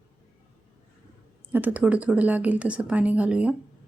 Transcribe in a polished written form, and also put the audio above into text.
आता थोडं थोडं लागेल तसं पाणी घालूया.